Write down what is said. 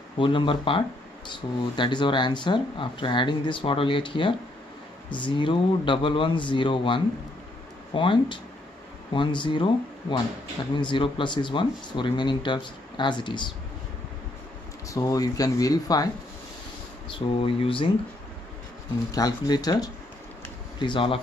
Whole number part. So that is our answer. After adding this, what will get here? 01101.101. That means 0 plus is 1. So remaining terms as it is. So you can verify. So using calculator, please all of.